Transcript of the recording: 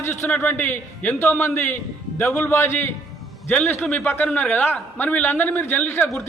ఆర్జిస్తున్నటువంటి ఎంతోమంది దగుల్బాజీ జర్నలిస్టులు మీ పక్కన ఉన్నారు కదా, మరి వీళ్ళందరినీ మీరు జర్నలిస్ట్గా.